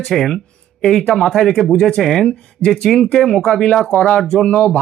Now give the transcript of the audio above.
এইটা মাথায় রেখে বুঝেছেন যে চীনকে মোকাবিলা করার জন্য।